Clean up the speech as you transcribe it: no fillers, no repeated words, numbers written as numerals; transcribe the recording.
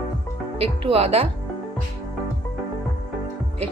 একটু আদা।